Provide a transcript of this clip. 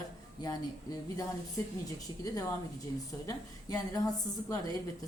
Yani bir daha nüksetmeyecek şekilde devam edeceğini söyler. Yani rahatsızlıklar da elbette.